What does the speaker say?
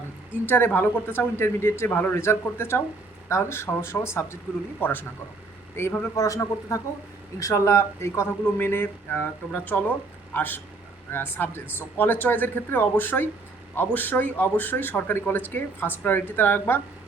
ইন্টারে ভালো করতে চাও, ইন্টারমিডিয়েটে ভালো রেজাল্ট করতে চাও, তাহলে সহজ সহজ সাবজেক্টগুলো নিয়ে পড়াশোনা করো। তো এইভাবে পড়াশোনা করতে থাকো ইনশাল্লাহ। এই কথাগুলো মেনে তোমরা চলো। আর সাবজেক্ট কলেজ চয়েসের ক্ষেত্রে অবশ্যই অবশ্যই অবশ্যই সরকারি কলেজকে ফার্স্ট প্রায়োরিটিতে রাখবা।